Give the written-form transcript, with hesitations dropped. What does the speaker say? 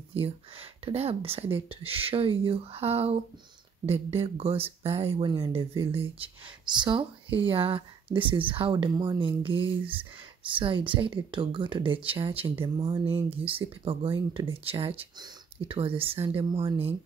You. Today I've decided to show you how the day goes by when you're in the village. So here, this is how the morning is. So I decided to go to the church in the morning. You see people going to the church. It was a Sunday morning.